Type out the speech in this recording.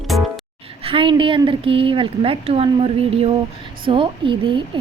Hi అండి అందరికీ, welcome back to one more video. So ఇది